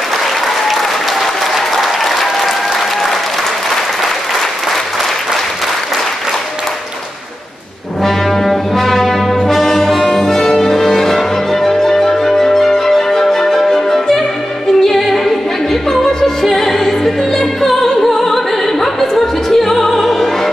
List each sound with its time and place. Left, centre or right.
0.7 s applause: centre
8.0 s brass instrument: centre
9.5 s music: centre
16.4 s opera: centre